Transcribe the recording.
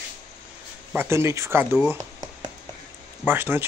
Batendo no liquidificador bastante.